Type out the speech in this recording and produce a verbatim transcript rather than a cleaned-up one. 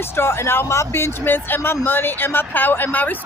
Star and all my Benjamins and my money and my power and my respect.